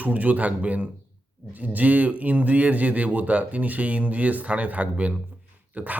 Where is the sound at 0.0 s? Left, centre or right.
Right.